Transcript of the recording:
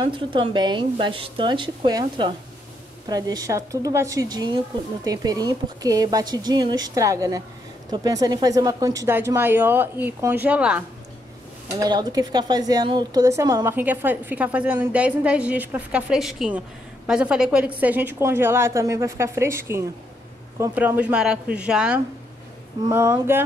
Coentro também, bastante coentro, ó. Pra deixar tudo batidinho no temperinho, porque batidinho não estraga, né? Tô pensando em fazer uma quantidade maior e congelar. É melhor do que ficar fazendo toda semana. O Marquinhos quer ficar fazendo em 10 em 10 dias pra ficar fresquinho. Mas eu falei com ele que se a gente congelar também vai ficar fresquinho. Compramos maracujá, manga.